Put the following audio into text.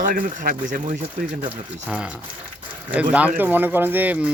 কিন্তু খারাপ গেছে, আমি হিসাব করি কিন্তু আপনার কইছি। হ্যাঁ, এর দাম তো মনে করেন যে।